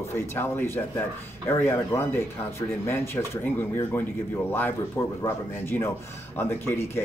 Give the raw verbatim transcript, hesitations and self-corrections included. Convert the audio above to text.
Fatalities at that Ariana Grande concert in Manchester, England. We are going to give you a live report with Robert Mangino on the K D K.